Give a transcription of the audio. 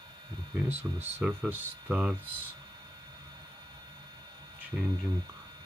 Okay, so the surface starts changing.